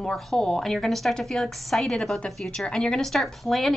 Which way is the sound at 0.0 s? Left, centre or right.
Centre.